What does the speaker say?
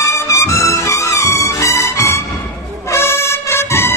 (no speech)